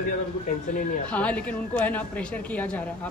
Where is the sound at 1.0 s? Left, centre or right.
Centre.